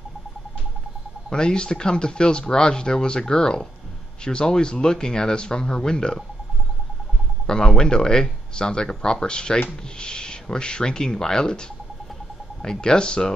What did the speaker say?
When I used to come to Phil's garage, there was a girl. She was always looking at us from her window. From a window, eh? Sounds like a proper shrinking violet? I guess so.